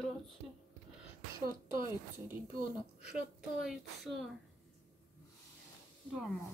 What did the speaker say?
Шатается ребенок, шатается. Да, мама.